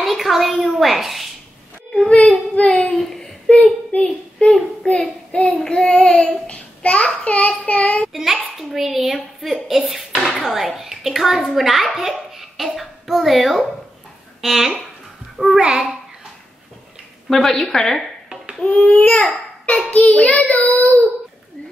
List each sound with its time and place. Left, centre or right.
0.0 s a sound: centre
2.0 s a child's voice: centre
3.0 s a sound: centre
3.4 s a sound: centre
4.5 s a child's voice: centre
5.3 s child singing: left
5.6 s a child's voice: centre
5.9 s child singing: left
7.2 s a child's voice: left
8.1 s a child's voice: centre
17.3 s a child's voice: centre
18.9 s a child's voice: left